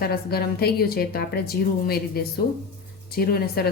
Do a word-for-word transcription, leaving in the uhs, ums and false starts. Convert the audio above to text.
સરસ ગરમ થઈ ગયું છે તો આપણે જીરું ઉમેરી દઈશું. જીરુંને સરસ.